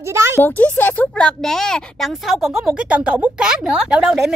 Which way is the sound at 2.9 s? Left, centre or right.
Centre.